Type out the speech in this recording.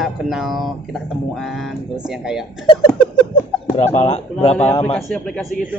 Kenal, kita ketemuan, terus yang kayak Berapa lama? Aplikasi-aplikasi gitu.